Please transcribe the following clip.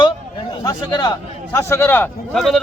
700 কেরা, 700 কেরা।